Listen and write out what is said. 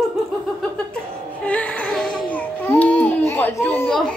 Kok juga.